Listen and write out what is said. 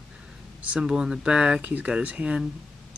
Symbol in the back. He's got his hand.